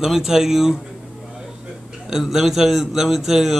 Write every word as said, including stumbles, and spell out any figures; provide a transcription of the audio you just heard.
Let me tell you. Let me tell you. Let me tell you.